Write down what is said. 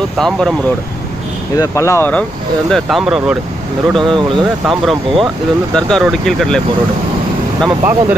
Tambaram road. இது பல்லாவரம், இது வந்து தாம்பரம் ரோடு. இந்த ரோடு வந்து உங்களுக்கு வந்து தாம்பரம் போவோம். இது வந்து தர்கா ரோடு, கீழ்கட்டளை போகிற ரோடு. நம்ம பார்க்க வந்து.